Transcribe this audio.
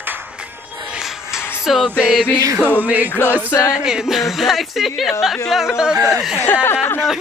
So baby, pull me closer in the backseat of your Rover that I know.